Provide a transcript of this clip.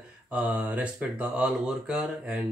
Respect the all worker and.